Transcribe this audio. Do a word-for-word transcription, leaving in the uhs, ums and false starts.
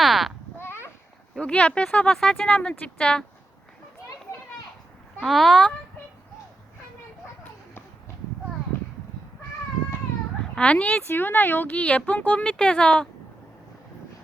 여기 앞에 서봐. 사진 한번 찍자. 어? 아니, 지훈아, 여기 예쁜 꽃 밑에서.